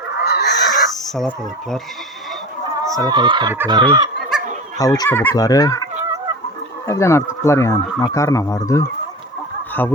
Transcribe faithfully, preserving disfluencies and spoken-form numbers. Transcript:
Salatalıklar, salatalık kabukları, havuç kabukları, evden artıklar yani. Makarna vardı. Havuç.